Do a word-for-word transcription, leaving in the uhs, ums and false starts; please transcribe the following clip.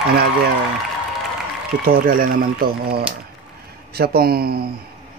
Another tutorial na naman to or isa pong.